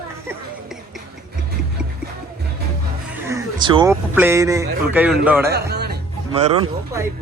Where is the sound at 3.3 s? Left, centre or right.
Centre.